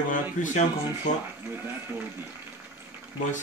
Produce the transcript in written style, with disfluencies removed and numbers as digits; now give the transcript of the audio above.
Voilà, plus 1 encore une fois. Bon,